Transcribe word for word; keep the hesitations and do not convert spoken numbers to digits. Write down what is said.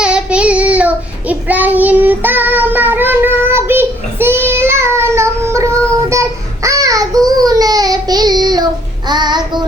ফেললো। ইব্রাহিম তামার নবী ছিল, নমরুদের আগুনে ফেললো আগুন।